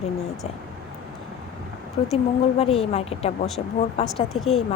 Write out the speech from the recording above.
নিয়ে যায়। প্রতি মঙ্গলবারে এই মার্কেটটা বসে, ভোর 5টা থেকে এই।